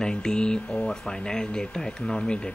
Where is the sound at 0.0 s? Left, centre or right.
Centre.